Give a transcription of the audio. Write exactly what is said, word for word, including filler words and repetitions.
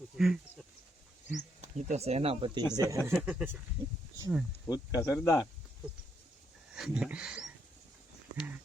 એ તો સેનાપતિ છે. ભૂત કા સરદાર.